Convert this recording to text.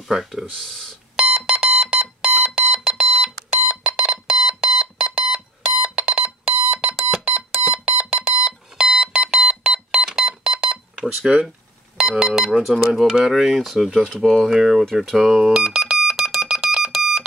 Practice. Works good. Runs on 9-volt battery. It's adjustable here with your tone.